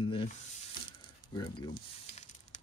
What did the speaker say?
And then grab your.